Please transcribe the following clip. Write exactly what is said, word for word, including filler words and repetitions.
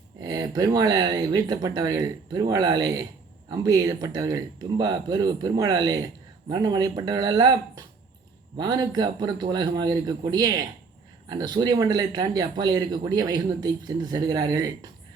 பெருமாளாலே வீழ்த்தப்பட்டவர்கள், பெருமாளாலே அம்பு எய்தப்பட்டவர்கள், பெம்பா பெரு பெருமாளாலே மரணம் அடையப்பட்டவர்களெல்லாம் வானுக்கு அப்புறத்து உலகமாக இருக்கக்கூடிய அந்த சூரிய மண்டலத்தை தாண்டி அப்பாலே இருக்கக்கூடிய வைகுந்தத்தை சென்று செல்கிறார்கள்.